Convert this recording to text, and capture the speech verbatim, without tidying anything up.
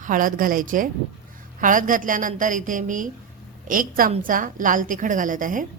हळद घालायची आहे. हळद घातल्यानंतर इथे मी एक चमचा लाल तिखट घालत आहे.